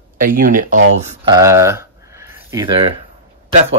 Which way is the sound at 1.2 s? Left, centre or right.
Centre.